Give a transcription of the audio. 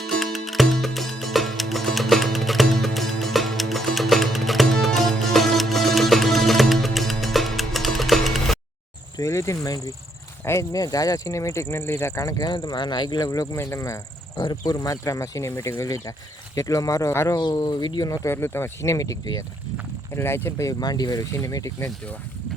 જોઈ લીધી ને માંડવી. આ મેં જાજા સિનેમેટિક નથી લીધા, કારણ કે તમે આના આગલા બ્લોગમાં તમે ભરપૂર માત્રામાં સિનેમેટિક જોઈ લીધા. જેટલો મારો વિડીયો નહોતો એટલું તમે સિનેમેટિક જોયા હતા. એટલે આ છે ને ભાઈ માંડી વાળું સિનેમેટિક નથી જોવા.